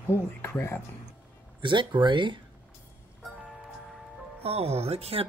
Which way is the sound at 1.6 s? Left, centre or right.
Right.